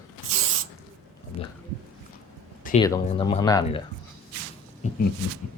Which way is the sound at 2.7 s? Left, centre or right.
Left.